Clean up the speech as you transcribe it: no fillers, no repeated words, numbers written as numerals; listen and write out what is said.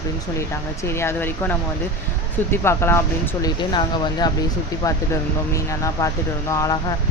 அப்படின்னு சொல்லிட்டாங்க. சரி, அது வரைக்கும் நம்ம வந்து சுற்றி பார்க்கலாம் அப்படின்னு சொல்லிட்டு நாங்கள் வந்து அப்படியே சுற்றி பார்த்துட்டு இருந்தோம். மீனெல்லாம் பார்த்துட்டு இருந்தோம். அழகாக.